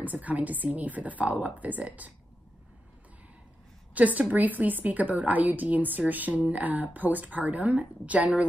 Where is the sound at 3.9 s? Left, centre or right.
Right.